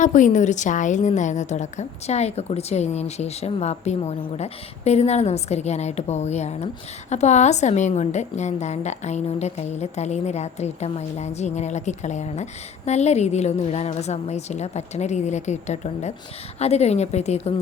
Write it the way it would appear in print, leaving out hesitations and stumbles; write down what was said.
അപ്പോൾ ഇന്നൊരു ചായയിൽ നിന്നായിരുന്നു തുടക്കം. ചായയൊക്കെ കുടിച്ചു കഴിഞ്ഞതിന് ശേഷം വാപ്പിയും മോനും കൂടെ പെരുന്നാൾ നമസ്കരിക്കാനായിട്ട് പോവുകയാണ്. അപ്പോൾ ആ സമയം കൊണ്ട് ഞാൻ ദാണ്ട ഐനുവിന്റെ കയ്യിൽ തലേന്ന് രാത്രി ഇട്ട മൈലാഞ്ചി ഇങ്ങനെ ഇളക്കിക്കളയാണ്. നല്ല രീതിയിലൊന്നും ഇടാനുള്ള സമ്മതിച്ചില്ല, പറ്റണ രീതിയിലൊക്കെ ഇട്ടിട്ടുണ്ട്. അത് കഴിഞ്ഞപ്പോഴത്തേക്കും.